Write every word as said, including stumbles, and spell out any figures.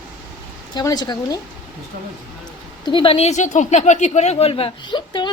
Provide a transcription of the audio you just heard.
কেমন আছো কাকুনি? তুমি বানিয়েছো, তোমরা আবার কি করে বলবা? তোমার।